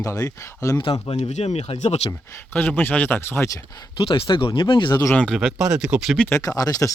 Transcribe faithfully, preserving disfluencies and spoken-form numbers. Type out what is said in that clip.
Dalej, ale my tam chyba nie będziemy jechali, zobaczymy. W każdym bądź razie tak, słuchajcie, tutaj z tego nie będzie za dużo nagrywek, parę tylko przybitek, a resztę.